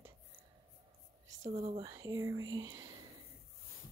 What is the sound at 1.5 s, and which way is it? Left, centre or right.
Speech, right.